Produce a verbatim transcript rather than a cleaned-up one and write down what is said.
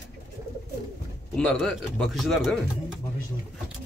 Bunlar da bakıcılar değil mi? Bakıcılar.